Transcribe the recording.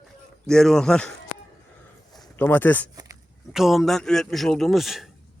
Değerli konuklar, domates tohumdan üretmiş olduğumuz.